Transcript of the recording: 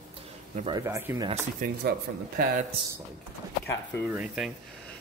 Whenever I vacuum nasty things up from the pets, like cat food or anything.